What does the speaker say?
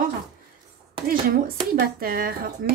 Les Gémeaux célibataires.